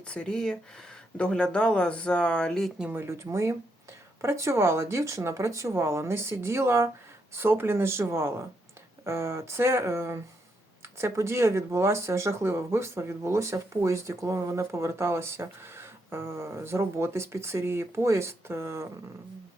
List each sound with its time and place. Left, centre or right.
0.0 s speech: centre
2.9 s speech: right
5.7 s speech: right
7.3 s speech: right